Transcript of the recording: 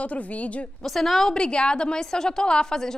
Outro vídeo. Você não é obrigada, mas se eu já tô lá fazendo, já